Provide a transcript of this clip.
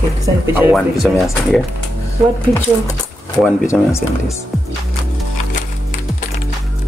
Send picture. One picture mi a send, yeah? What picture? One picture mi a send this.